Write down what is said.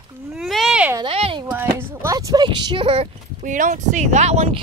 Man, anyways, let's make sure we don't see that one.